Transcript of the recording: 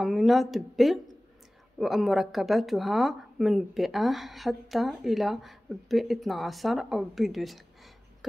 فيتامينات B ومركباتها من B1 حتى إلى B12 أو B12.